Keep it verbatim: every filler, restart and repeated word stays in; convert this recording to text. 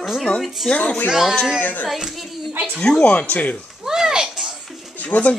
I don't know. Yeah, if you want to. You want to. What? Well, then.